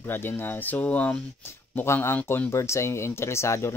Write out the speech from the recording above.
Braden. So mukhang ang Converge ay interesado.